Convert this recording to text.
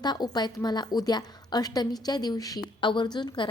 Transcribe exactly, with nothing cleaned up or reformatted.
उपाय तुम्हाला उद्या अष्टमीच्या दिवशी आवर्जून करा.